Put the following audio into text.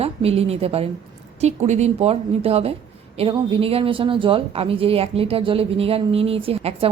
মিলিয়ে নিতে পারেন। ঠিক 20 দিন পর নিতে হবে। এরকম ভিনিগার মেশানো জল, আমি যেই 1 লিটার জলে ভিনিগার নিয়ে নিয়েছি, 1 চামচ।